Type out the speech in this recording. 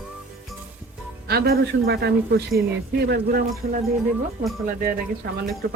আদা রসুন বাটা আমি কষিয়ে নিয়েছি। এবার গুঁড়া মশলা দিয়ে দেব। মশলা দেওয়ার আগে সামান্য একটু